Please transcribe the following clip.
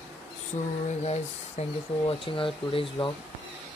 So guys, thank you for watching our today's vlog.